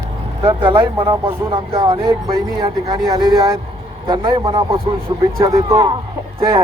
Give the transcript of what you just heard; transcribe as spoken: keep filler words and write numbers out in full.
तर त्यालाही मनापासून, आमच्या अनेक बहिणी या ठिकाणी आलेल्या आहेत, त्यांनाही मनापासून शुभेच्छा देतो. जय.